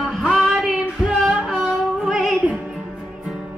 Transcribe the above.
Heart implode.